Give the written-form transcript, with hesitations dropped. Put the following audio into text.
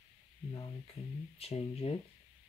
Now we can change it.